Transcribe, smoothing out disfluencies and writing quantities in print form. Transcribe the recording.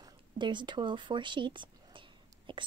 There's a total of 4 sheets, like